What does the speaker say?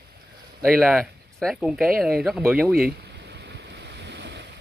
Đây là xác con cá này rất là bự nha quý vị.